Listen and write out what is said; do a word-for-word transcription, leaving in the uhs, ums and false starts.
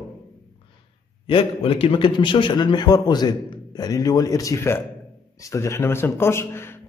ياك؟ ولكن ما كنتمشاوش على المحور O Z، يعني اللي هو الارتفاع، c'est-à-dire حنا ما تنبقاوش.